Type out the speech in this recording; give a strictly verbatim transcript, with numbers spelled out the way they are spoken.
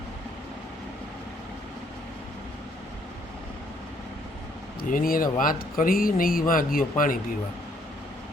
એની એને વાત કરીને એ વાં ગયો પાણી પીવા.